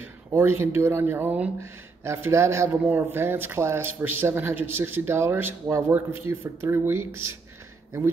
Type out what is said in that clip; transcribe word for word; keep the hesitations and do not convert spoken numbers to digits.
Or you can do it on your own. After that, I have a more advanced class for seven hundred sixty dollars where I work with you for three weeks and we